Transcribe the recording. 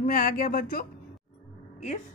में आ गया बच्चों? इस।